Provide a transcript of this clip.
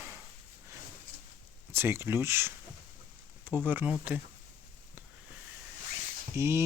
Цей ключ повернути. І